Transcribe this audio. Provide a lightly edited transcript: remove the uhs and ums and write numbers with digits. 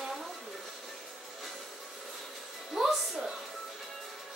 Uma vida. Nossa!